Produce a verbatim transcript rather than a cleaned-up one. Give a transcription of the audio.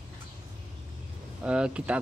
Uh, kita.